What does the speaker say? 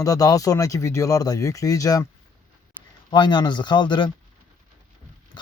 Da daha sonraki videolarda yükleyeceğim. Aynanızı kaldırın.